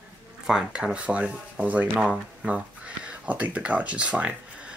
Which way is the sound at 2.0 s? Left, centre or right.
Centre.